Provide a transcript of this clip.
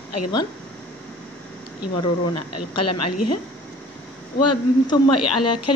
أيضا يمررون القلم عليها، ومن ثم على.